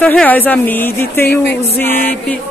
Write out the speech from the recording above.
R$ a midi, tem o zip.